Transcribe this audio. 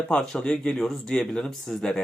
Parçalıya geliyoruz diyebilirim sizlere.